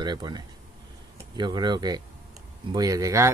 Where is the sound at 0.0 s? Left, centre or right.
Centre.